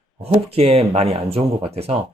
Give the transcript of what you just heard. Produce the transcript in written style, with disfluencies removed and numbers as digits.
호흡기에 많이 안 좋은 것 같아서.